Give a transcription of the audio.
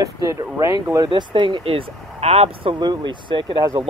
Lifted Wrangler. This thing is absolutely sick. It has a